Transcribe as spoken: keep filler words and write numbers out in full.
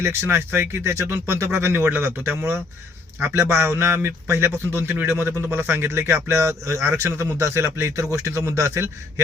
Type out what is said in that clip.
Election असं आहे की त्याच्यातून पंतप्रधान निवडला जातो. त्यामुळं आपल्या भावना, मी पहिल्यापासून दोन तीन व्हिडिओमध्ये पण तुम्हाला सांगितलं की आपल्या अ, आरक्षणाचा मुद्दा असेल, आपल्या इतर गोष्टींचा मुद्दा असेल, हे.